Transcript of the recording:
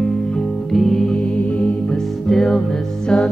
Be the stillness of